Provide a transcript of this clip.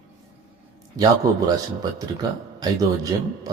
యాకోబు రాసిన పత్రిక 5వ అధ్యాయం.